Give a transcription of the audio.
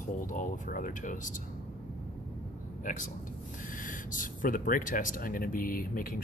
Hold all of her other toast. Excellent. So for the brake test, I'm going to be making